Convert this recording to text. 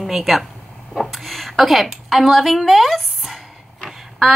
Makeup. Okay, I'm loving this.